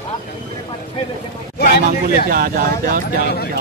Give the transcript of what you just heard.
क्या मांग को लेके आज आए थे और क्या?